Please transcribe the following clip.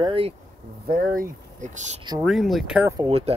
Very, very extremely careful with that.